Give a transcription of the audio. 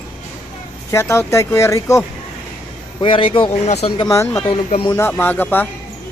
Shout out kay Kuya Rico. Kuya Rico, kung nasan ka man, matulog ka muna, maaga pa.